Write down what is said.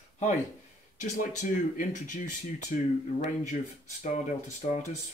Hi, just like to introduce you to a range of Stardelta starters